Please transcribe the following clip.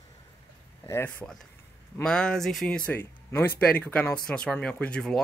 É foda. Mas, enfim, é isso aí. Não esperem que o canal se transforme em uma coisa de vlog.